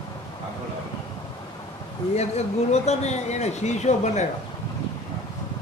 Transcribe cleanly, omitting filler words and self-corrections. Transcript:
હા, બોલો. એક ગુરુ હતા ને, એને શીશો બનાવ્યો.